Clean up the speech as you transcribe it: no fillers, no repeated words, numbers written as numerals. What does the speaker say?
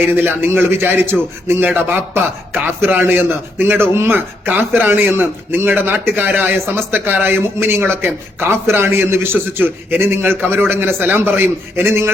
നിങ്ങൾ വിചാരിച്ചു നിങ്ങളുടെ ബാപ്പ കാഫിറാണ് എന്ന്, നിങ്ങളുടെ ഉമ്മ കാഫിറാണ് എന്ന്, നിങ്ങളുടെ നാട്ടുകാരായ സമസ്തക്കാരായ മുഅ്മിനീങ്ങളൊക്കെ കാഫിറാണ് എന്ന് വിശ്വസിച്ചു. ഇനി നിങ്ങൾക്ക് അവരോടെങ്ങനെ സലാം പറയും? ഇനി നിങ്ങൾ